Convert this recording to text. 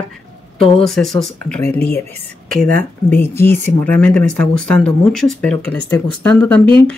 todos esos relieves. Queda bellísimo, realmente me está gustando mucho, espero que le esté gustando también.